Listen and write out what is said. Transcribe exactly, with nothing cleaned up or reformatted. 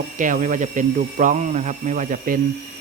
แก้วไม่ว่าจะเป็นดูปล้องนะครับ ไม่ว่าจะเป็น